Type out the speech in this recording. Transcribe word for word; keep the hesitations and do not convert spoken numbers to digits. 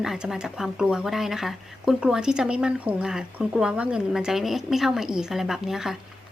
อาจจะมาจากความกลัวก็ได้นะคะ คุณกลัวที่จะไม่มั่นคงอะค่ะ คุณกลัวว่าเงินมันจะไม่ไม่เข้ามาอีกอะไรแบบนี้ค่ะ